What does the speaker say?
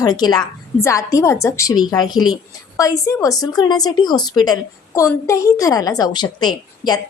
छळ केला, जातीवाचक शिवीगाळ केली. पैसे वसूल करण्यासाठी हॉस्पिटल कोणत्याही थराला जाऊ शकते. यात.